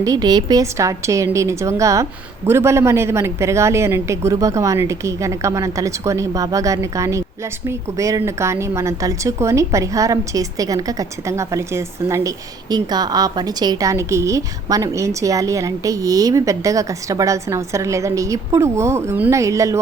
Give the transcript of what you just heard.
రేపే స్టార్ట్ చేయండి. నిజంగా గురుబలం అనేది మనకు పెరగాలి అని అంటే గురు భగవానుడికి గనక మనం తలుచుకొని బాబా గారిని కానీ లక్ష్మీ కుబేరుని కానీ మనం తలుచుకొని పరిహారం చేస్తే కనుక ఖచ్చితంగా ఫలిచేస్తుందండి. ఇంకా ఆ పని చేయటానికి మనం ఏం చేయాలి అని అంటే ఏమి పెద్దగా కష్టపడాల్సిన అవసరం లేదండి. ఇప్పుడు ఉన్న ఇళ్లలో.